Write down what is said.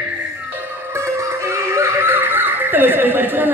ତମେ ଶୁଣିପାରୁଛ ନା?